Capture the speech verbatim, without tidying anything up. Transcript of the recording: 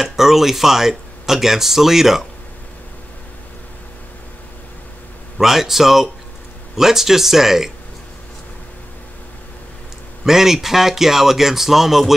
Early fight against Salido. Right? So let's just say Manny Pacquiao against Loma would